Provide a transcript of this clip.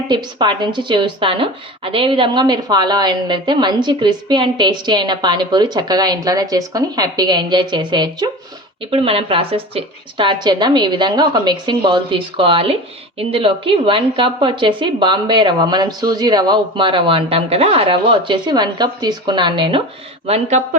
Tips పాటించి చూస్తాను. అదేవిధంగా మీరు ఫాలో అయినట్లయితే మంచి crispy and tasty అయిన పానీపూరి చక్కగా ఇంట్లోనే చేసుకొని హ్యాపీగా ఎంజాయ్ చేసేయచ్చు. ఇప్పుడు మనం ప్రాసెస్ స్టార్ట్ చేద్దాం. ఈ విధంగా ఒక మిక్సింగ్ బౌల్ తీసుకోవాలి. ఇందులోకి 1 కప్ వచ్చేసి బాంబే రవ్వ, మనం సూజీ రవ్వ, ఉప్మా రవ్వ అంటాం కదా, ఆ రవ్వ వచ్చేసి 1 కప్ తీసుకున్నాను నేను. 1 కప్.